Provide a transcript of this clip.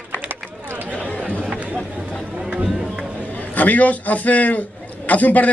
Amigos, hace un par de